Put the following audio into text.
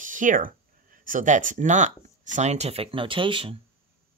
Here. So that's not scientific notation.